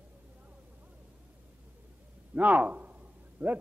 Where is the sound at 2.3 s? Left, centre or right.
Right.